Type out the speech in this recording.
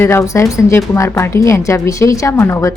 रावसाहेब संजय कुमार पाटील यांच्या विषयीच्या मनोगत.